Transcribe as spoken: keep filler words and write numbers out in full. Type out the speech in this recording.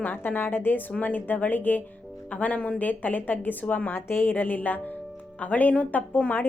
ಮಾತನಾಡದೆ ಸುಮ್ಮನಿದ್ದವಳಿಗೆ ಅವನ ಮುಂದೆ ತಲೆ ತಗ್ಗಿಸುವ ಮಾತೇ ಇರಲಿಲ್ಲ. ಅವಳೇನೂ ತಪ್ಪು ಮಾಡಿ.